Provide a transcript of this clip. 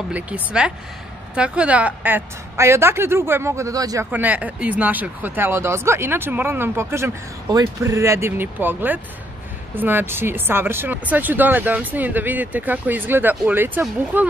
Oblik i sve. Tako da, eto. A i odakle drugo je mogo da dođe ako ne iz našeg hotela odozgo. Inače, moram da vam pokažem ovaj predivni pogled. Znači, savršeno. Sad ću dole da vam snimim da vidite kako izgleda ulica. Bukvalno.